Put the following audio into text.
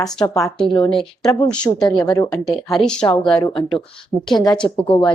రాష్ట్ర పార్టీలోనే trouble shooter ఎవరు అంటే హరీష్ రావు గారు అంటూ ముఖ్యంగా చెప్పుకోవాలి.